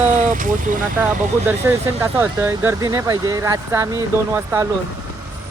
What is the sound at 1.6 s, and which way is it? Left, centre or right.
Speech, centre.